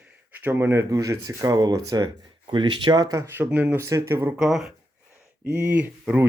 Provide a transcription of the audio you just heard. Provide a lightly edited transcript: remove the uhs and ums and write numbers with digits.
Що мене дуже цікавило, це коліщата, щоб не носити в руках, і ручки.